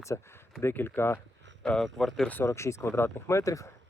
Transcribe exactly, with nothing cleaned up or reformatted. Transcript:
Декілька е, квартир сорок шість квадратних метрів.